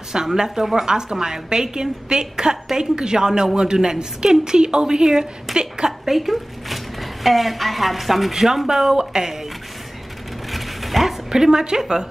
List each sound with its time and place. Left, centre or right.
0.1 s a woman's voice: right
5.0 s a woman's voice: centre
6.0 s a woman's voice: centre
8.6 s a woman's voice: centre
10.5 s mechanisms: centre
11.2 s a woman's voice: centre